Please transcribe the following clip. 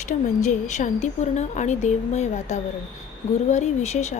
म्हणजे शांतिपूर्ण आणि देवमय वातावरण. गुरुवारी विशेष.